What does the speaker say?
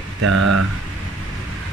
Kita.